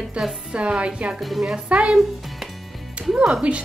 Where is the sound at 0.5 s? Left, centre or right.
Right.